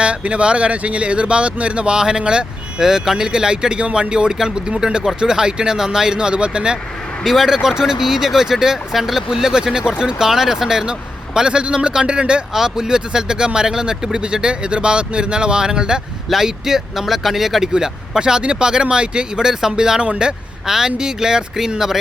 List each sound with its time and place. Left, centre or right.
0.0 s speech: right
7.3 s speech: centre; by 12.4 s right
12.5 s speech: centre